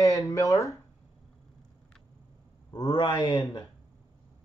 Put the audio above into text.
Miller. Ryan.